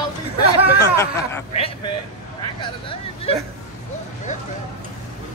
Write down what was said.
Backpack. I got a name, bitch. Backpack.